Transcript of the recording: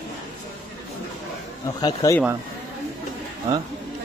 还可以吗？啊？